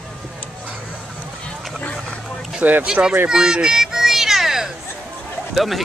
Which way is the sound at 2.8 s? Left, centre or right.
Right.